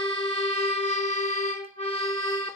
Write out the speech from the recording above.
(no speech)